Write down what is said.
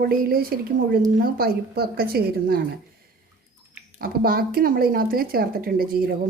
പൊടിയിൽ ശരിക്കും ഉഴുന്ന് പരിപ്പൊക്കെ ചേരുന്നതാണ്. അപ്പോൾ ബാക്കി നമ്മൾ ഇതിനകത്ത് ചേർത്തിട്ടുണ്ട് ജീരകവും.